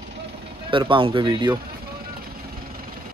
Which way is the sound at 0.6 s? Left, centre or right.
Centre.